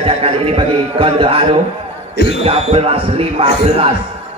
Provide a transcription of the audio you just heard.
Kali ini bagi Gondo Arum 13-15.